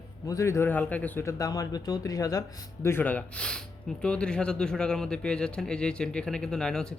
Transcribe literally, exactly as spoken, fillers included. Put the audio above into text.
মজুরি ধরে হালকা কিছু। এটার দাম আসবে চৌত্রিশ হাজার দুশো টাকা। চৌত্রিশ হাজার দুশো টাকার মধ্যে পেয়ে যাচ্ছেন এই যে এই চেনটি। এখানে কিন্তু nine one six.